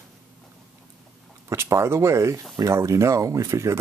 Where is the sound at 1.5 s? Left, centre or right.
Right.